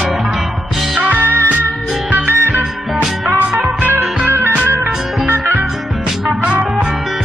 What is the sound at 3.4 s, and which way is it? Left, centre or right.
Music, right.